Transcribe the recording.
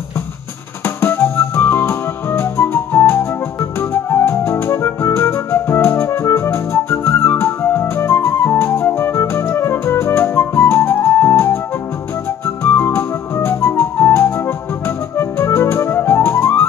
(no speech)